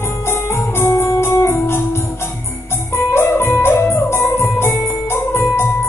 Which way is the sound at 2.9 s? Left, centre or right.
Left.